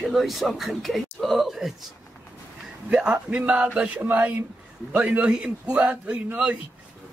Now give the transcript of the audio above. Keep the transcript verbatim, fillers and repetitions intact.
שלא ישום חלקי הארץ, ואף ממעל בשמיים, אלוהים הוא אדוני.